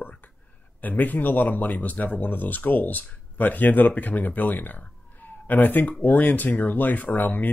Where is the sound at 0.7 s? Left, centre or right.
Left.